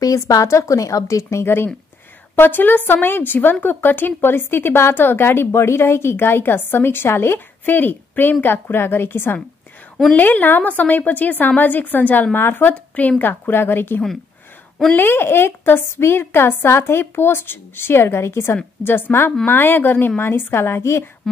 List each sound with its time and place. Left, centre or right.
0.0 s a woman's voice: left